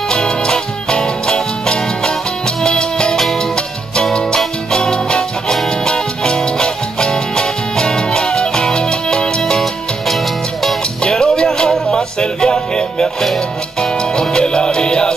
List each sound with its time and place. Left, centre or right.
0.1 s music: left
4.7 s music: centre
11.1 s music: centre